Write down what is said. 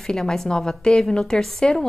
Filha mais nova teve no terceiro